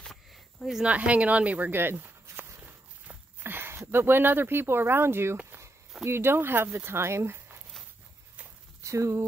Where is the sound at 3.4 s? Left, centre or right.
Right.